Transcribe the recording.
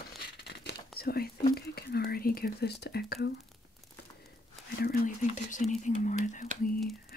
So I think I can already give this to Echo. I don't really think there's anything more that we